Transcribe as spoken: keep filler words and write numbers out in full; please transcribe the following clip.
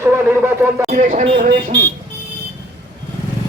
নির্বাচন সামিল হয়েছি।